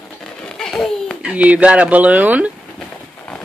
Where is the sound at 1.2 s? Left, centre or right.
Centre.